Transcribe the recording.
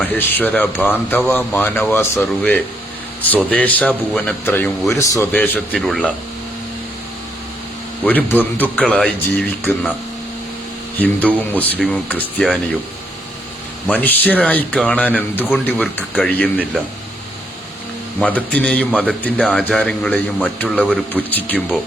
മഹേശ്വര ബാന്ധവ മാനവ സർവേ സ്വദേശ ഭുവനത്രയും ഒരു സ്വദേശത്തിലുള്ള ഒരു ബന്ധുക്കളായി ജീവിക്കുന്ന ഹിന്ദുവും മുസ്ലിമും ക്രിസ്ത്യാനിയും മനുഷ്യരായി കാണാൻ എന്തുകൊണ്ട് ഇവർക്ക് കഴിയുന്നില്ല? മതത്തിനെയും മതത്തിന്റെ ആചാരങ്ങളെയും മറ്റുള്ളവർ പുച്ഛിക്കുമ്പോൾ.